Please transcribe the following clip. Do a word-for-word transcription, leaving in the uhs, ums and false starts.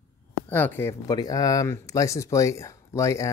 Okay, everybody. Um, license plate light.